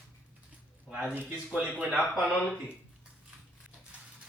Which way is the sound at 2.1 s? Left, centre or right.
Centre.